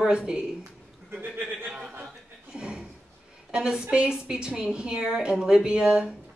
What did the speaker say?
Dorothy. And the space between here and Libya.